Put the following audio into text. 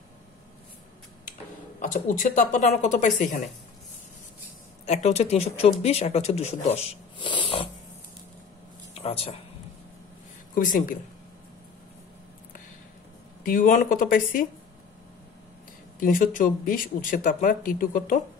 আচ্ছা, উৎসের তাপমাত্রা আমরা কত পাইছি এখানে? একটা হচ্ছে 324, একটা হচ্ছে 210। আচ্ছা, খুবই সিম্পল। T1 কত পাইছি? 324 উৎসের তাপমাত্রা। T2 কত?